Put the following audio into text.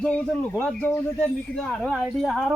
જોવું છે, લુગડા જ જોવું છે. તે મેં કીધું હારો આઈડિયા હારો.